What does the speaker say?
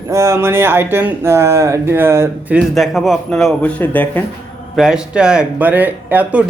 মানে item fridge দেখাবো, আপনারা অবশ্যই দেখেন। প্রাইসটা একবারে এত।